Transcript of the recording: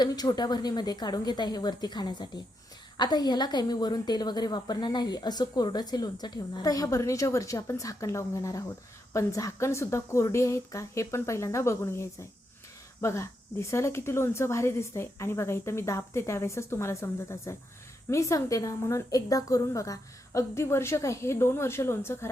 मी छोट्या भरणीमध्ये काढून घेत आहे वरती खाण्यासाठी. आता ह्याला काय मी वरून तेल वगैरे वापरणार नाही, असं कोरडंच हे लोणचं ठेवणार. आता ह्या भरणीच्या वरची आपण झाकण लावून घेणार आहोत. पण झाकणसुद्धा कोरडी आहेत का हे पण पहिल्यांदा बघून घ्यायचं आहे. बघा दिसायला किती लोणचं भारी दिसतंय. आणि बघा इथं मी दाबते त्यावेळेसच तुम्हाला समजत असेल. मी सांगते ना म्हणून एकदा करून बघा. अगदी वर्ष काय हे 2 वर्ष लोणचं खराब.